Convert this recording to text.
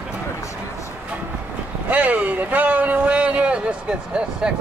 Hey, the drone when this gets sex.